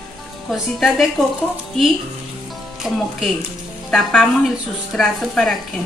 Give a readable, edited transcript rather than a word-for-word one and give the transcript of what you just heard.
Cositas de coco y como que tapamos el sustrato para que